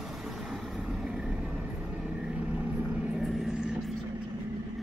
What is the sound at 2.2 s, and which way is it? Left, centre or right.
Vehicle, right.